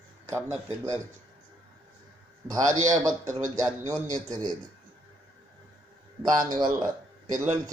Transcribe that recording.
కన్న పిల్లలకి. భార్యాభర్తల మధ్య అన్యోన్యత లేదు. దానివల్ల పిల్లలు.